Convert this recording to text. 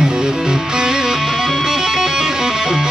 (no speech)